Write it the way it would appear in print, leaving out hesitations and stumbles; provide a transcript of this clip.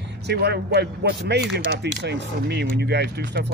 See, what's amazing about these things for me when you guys do stuff